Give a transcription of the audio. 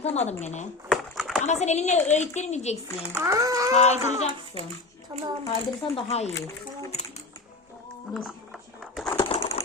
Yıkamadım gene. Ama sen elinle öğüttirmeyeceksin. Kaydıracaksın. Tamam. Kaydırırsan daha iyi. Tamam. Dur.